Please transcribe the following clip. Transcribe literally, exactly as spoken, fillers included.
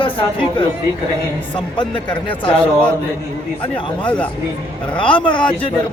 सुखी कर, संपन्न करण्याचा आशीर्वाद दे आणि आम्हाला रामराज्य निर्माण.